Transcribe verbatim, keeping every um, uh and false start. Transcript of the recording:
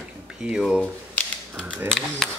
You can peel this.